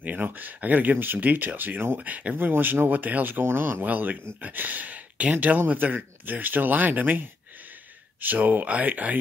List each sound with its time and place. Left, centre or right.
0.0 s speech: right
2.0 s speech: right
2.3 s speech: right
3.4 s speech: right
3.8 s speech: right